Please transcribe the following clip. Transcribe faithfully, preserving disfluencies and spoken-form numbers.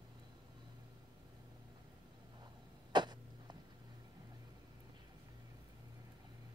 (no speech)